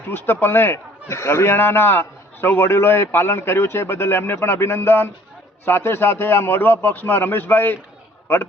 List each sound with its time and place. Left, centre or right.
0.1 s a man's voice: left